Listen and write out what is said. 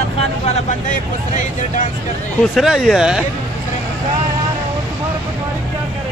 खान वाला बंदा एक खुसरा इधर डांस कर रहे हैं। खुसरा ही है।